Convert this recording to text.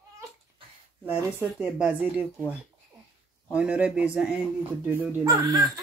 La recette est basée de quoi? On aurait besoin d'1 litre de l'eau de la mer.